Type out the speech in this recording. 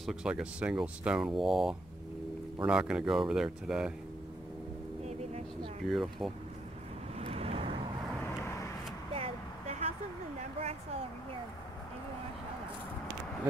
This looks like a single stone wall. We're not going to go over there today. Maybe next This is time. beautiful. Dad, the house of the number I saw over here. Maybe you want to show them.